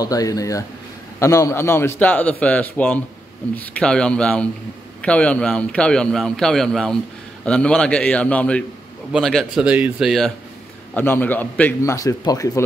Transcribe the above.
Day in here. I normally start at the first one and just carry on round, carry on round, carry on round, carry on round. And then when I get here, when I get to these here, I've normally got a big massive pocket full.